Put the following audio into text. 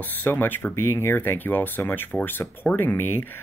So much for being here. Thank you all so much for supporting me.